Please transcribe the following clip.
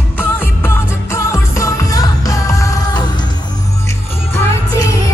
이 파티.